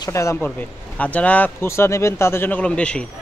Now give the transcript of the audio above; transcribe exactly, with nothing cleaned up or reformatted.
টাকা দাম পড়বে। আর যারা খুচরা নেবেন তাদের জন্য কলম বেশি।